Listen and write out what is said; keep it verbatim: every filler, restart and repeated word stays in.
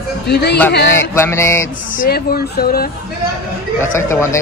Do they Lemonade, have lemonades. Do they have orange soda? That's like the one thing.